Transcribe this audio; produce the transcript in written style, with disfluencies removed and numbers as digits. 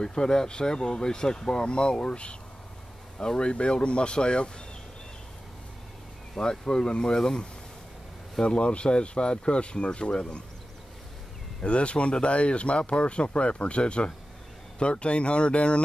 We put out several of these sickle bar mowers. I rebuild them myself. Like fooling with them. Got a lot of satisfied customers with them. And this one today is my personal preference. It's a 1300